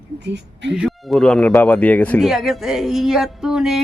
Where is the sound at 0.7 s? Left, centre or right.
Centre.